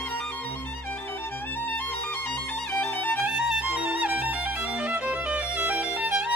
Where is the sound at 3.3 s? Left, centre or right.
Centre.